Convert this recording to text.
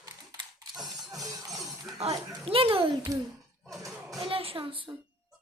Ay, yenə öldüm. Elə şansım.